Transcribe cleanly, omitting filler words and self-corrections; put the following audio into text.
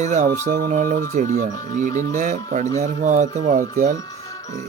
ഇത് ഔഷധ ഗുണമുള്ള ഒരു ചെടിയാണ്. വീടിന്റെ പടിഞ്ഞാറ് ഭാഗത്ത് വളർത്തിയാൽ.